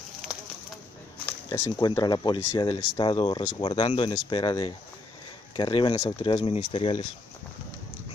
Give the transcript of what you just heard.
Ya se encuentra la policía del estado resguardando en espera de que arriben las autoridades ministeriales.